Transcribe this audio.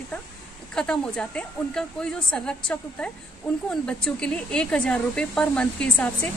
खत्म हो जाते हैं। उनका कोई जो संरक्षक होता है उनको उन बच्चों के लिए 1000 रुपये पर मंथ के हिसाब से।